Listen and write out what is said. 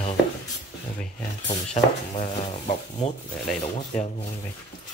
Quý vị, thùng xốp bọc mút đầy đủ hết trơn luôn quý vị.